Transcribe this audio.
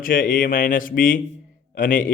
છે એ માઇનસ બી અને.